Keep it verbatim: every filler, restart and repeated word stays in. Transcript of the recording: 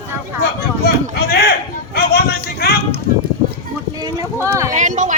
พวกพวกเอาดิเอาบอลเลยสิครับ หมดแรงแล้วพ่อ แลนบ่ไหว